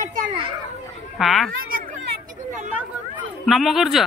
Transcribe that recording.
ହଁ, ନମ କରୁଛ।